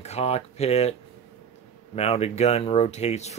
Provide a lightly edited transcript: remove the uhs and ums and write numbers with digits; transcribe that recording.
Cockpit. Mounted gun rotates.